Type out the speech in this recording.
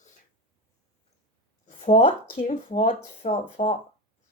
Fuat kim? Fuat.